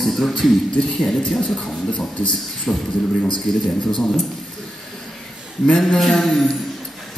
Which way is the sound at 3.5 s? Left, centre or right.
Centre.